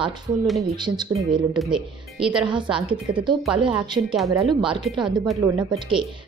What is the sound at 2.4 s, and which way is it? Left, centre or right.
Speech, centre.